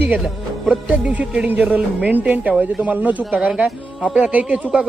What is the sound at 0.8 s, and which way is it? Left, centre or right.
Speech, right.